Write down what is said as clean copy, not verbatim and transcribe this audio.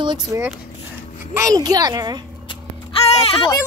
Looks weird. And Gunner. All right, I'll be